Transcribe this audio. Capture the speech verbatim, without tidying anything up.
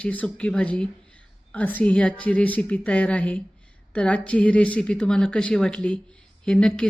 सुकी भाजी अशी ही आजची रेसिपी तयार आहे. तर आजची ही रेसिपी तुम्हाला कशी वाटली हे नक्की.